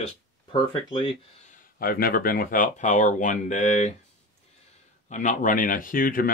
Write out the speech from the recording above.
Just perfectly. I've never been without power one day. I'm not running a huge amount.